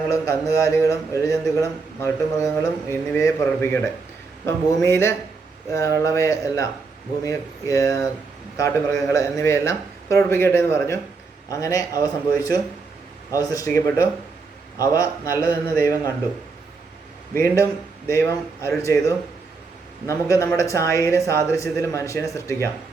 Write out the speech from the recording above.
കന്നുകാലികളും ഇഴജന്തുക്കളും മൃഗങ്ങളും എന്നിവയെ പ്രകടിപ്പിക്കട്ടെ. അപ്പം ഭൂമിയിൽ ഉള്ളവയെല്ലാം, ഭൂമിയിൽ കാട്ടുമൃഗങ്ങൾ എന്നിവയെല്ലാം പ്രകടിപ്പിക്കട്ടെ എന്ന് പറഞ്ഞു. അങ്ങനെ അവ സംഭവിച്ചു, അവ സൃഷ്ടിക്കപ്പെട്ടു. അവ നല്ലതെന്ന് ദൈവം കണ്ടു. വീണ്ടും ദൈവം അരുൾ ചെയ്തു, നമുക്ക് നമ്മുടെ ഛായയിലും സാദൃശ്യത്തിലും മനുഷ്യനെ സൃഷ്ടിക്കാം.